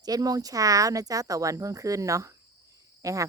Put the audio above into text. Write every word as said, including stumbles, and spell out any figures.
เจ็ดโมงเช้านะเจ้าตะวันเพิ่งขึ้นเนาะ เนี่ยค่ะ